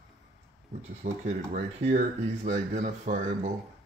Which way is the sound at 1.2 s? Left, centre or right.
Right.